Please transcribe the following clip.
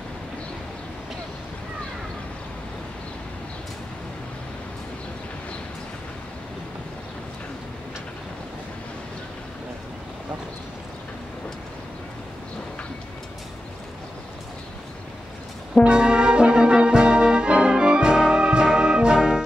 (no speech)